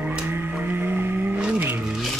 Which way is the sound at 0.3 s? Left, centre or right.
Right.